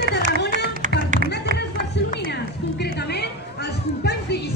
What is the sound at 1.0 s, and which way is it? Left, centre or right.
Music, right.